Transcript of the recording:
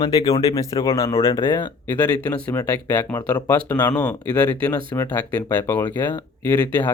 ಮಂದಿ ಗೌಂಡಿ ಮೇಸ್ತ್ರಿಗಳು ನಾನು ನೋಡೇನ್ರಿ, ಇದೇ ರೀತಿನ ಸಿಮೆಂಟ್ ಹಾಕಿ ಪ್ಯಾಕ್ ಮಾಡ್ತಾರೆ. ಫಸ್ಟ್ ನಾನು ಇದೇ ರೀತಿನ ಸಿಮೆಂಟ್ ಹಾಕ್ತೀನಿ ಪೈಪಗಳಿಗೆ. ಈ ರೀತಿ.